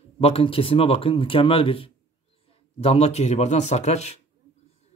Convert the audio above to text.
Bakın kesime bakın. Mükemmel bir damla kehribardan sakraç.